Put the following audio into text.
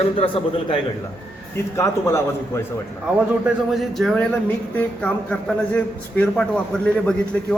त्यानंतर असा बदल काय घडला की का तुम्हाला आवाज उठवायचा वाटला? आवाज उठायचा म्हणजे ज्या वेळेला मी ते काम करताना जे स्पेअर पार्ट वापरलेले बघितले किंवा.